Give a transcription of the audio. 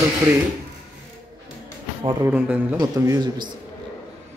Free water కూడా ఉంటుంది ఇందులో. మొత్తం వ్యూ చూపిస్తుంది.